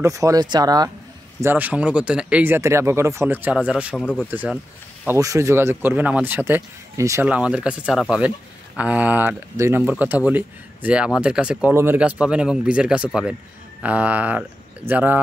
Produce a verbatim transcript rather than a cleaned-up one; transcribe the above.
ফলের চারা যারা সংগ্রহ করতে চান, এই জাতের অ্যাভোকাডো ফলের চারা যারা সংগ্রহ করতে চান অবশ্যই যোগাযোগ করবেন আমাদের সাথে, ইনশাল্লাহ আমাদের কাছে চারা পাবেন। আর দুই নম্বর কথা বলি যে আমাদের কাছে কলমের গাছ পাবেন এবং বীজের গাছও পাবেন। আর যারা।